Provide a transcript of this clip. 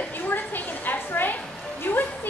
If you were to take an x-ray, you would see